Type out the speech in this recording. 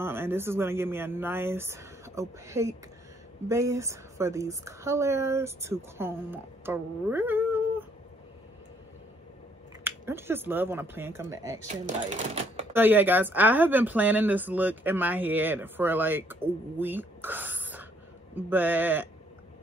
And this is gonna give me a nice opaque base for these colors to comb through. Don't you just love when a plan come to action? Like, so yeah, guys, I have been planning this look in my head for like weeks, but